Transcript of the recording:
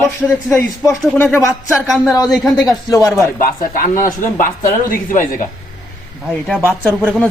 স্পষ্ট দেখছি ভাই, স্পষ্ট কোন একটা বাচ্চার কান্নার আওয়াজ এখান থেকে আসছিল বারবার। ভাই, বাচ্চা কান্না না, শুধু আমি বাচ্চারাও দেখেছি ভাই জায়গা। ভাই, এটা বাচ্চার উপরে কোনো।